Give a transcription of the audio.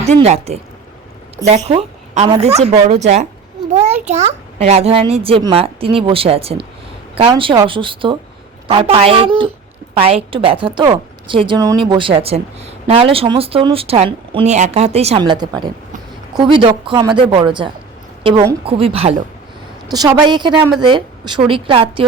দিন রাতে দেখো আমাদের যে বড় যা, রাধারানীর যে মা, তিনি বসে আছেন, কারণ সে অসুস্থ, তার পায়ে একটু ব্যথা, তো সেই জন্য উনি বসে আছেন। নাহলে সমস্ত অনুষ্ঠান উনি একা হাতেই সামলাতে পারেন। খুবই দক্ষ আমাদের বড় যা এবং খুবই ভালো। তো সবাই এখানে আমাদের শরিকরা আত্মীয়।